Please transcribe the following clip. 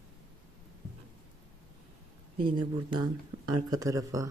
Yine buradan arka tarafa.